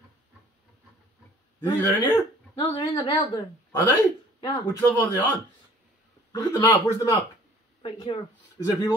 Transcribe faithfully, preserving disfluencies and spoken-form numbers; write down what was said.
You think they're in here? No, they're in the building. Are they? Yeah. Which level are they on? Look at the map. Where's the map? Right here. Is there people?